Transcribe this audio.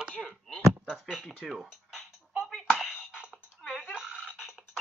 That's 52.